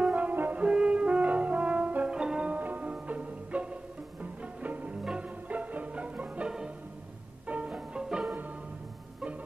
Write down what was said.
(no speech)